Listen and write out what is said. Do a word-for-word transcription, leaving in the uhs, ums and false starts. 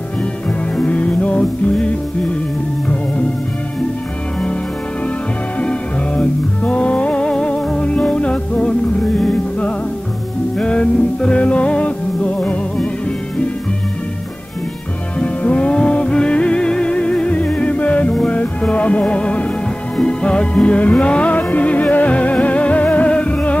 Si nos quisimos, tan solo una sonrisa entre los dos. Sublime nuestro amor aquí en la tierra.